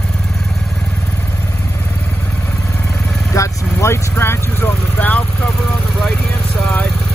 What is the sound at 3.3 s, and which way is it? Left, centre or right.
Vehicle, left.